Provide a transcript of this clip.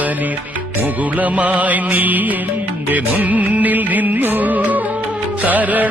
മുകുളമായി നീ എന്റെ മുന്നിൽ നിന്നു.